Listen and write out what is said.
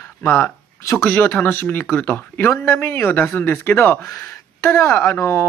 まあ、食事を楽しみに来ると。いろんなメニューを出すんですけど、ただ、